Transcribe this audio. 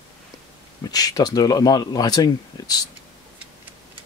which doesn't do a lot of my lighting. It's